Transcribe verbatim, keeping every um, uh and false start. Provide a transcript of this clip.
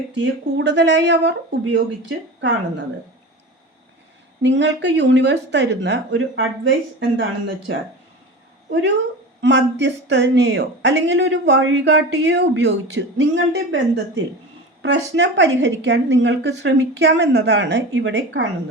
വ്യക്തിയെ കൂടുതലായി അവർ ഉപയോഗിച്ച് കാണുന്നത്. നിങ്ങൾക്ക് യൂണിവേഴ്സ് തരുന്ന ഒരു അഡ്വൈസ് എന്താണെന്ന് വെച്ചാൽ, ഒരു മധ്യസ്ഥനെയോ അല്ലെങ്കിൽ ഒരു വഴികാട്ടിയെയോ ഉപയോഗിച്ച് നിങ്ങളുടെ ബന്ധത്തിൽ പ്രശ്നം പരിഹരിക്കാൻ നിങ്ങൾക്ക് ശ്രമിക്കാമെന്നതാണ് ഇവിടെ കാണുന്നത്.